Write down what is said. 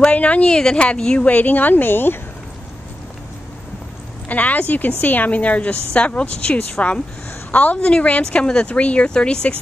Waiting on you than have you waiting on me. And as you can see, I mean, there are just several to choose from. All of the new Rams come with a 3-year, 36.